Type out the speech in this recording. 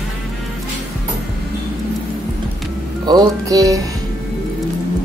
Oke.